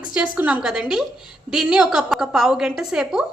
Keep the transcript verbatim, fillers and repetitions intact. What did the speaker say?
Mix చేసుకున్నాం కదండి. దీన్ని ఒక ఒక పావు గంట సేపు.